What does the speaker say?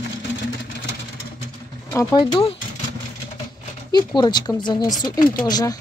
А пойду и курочкам занесу, им тоже.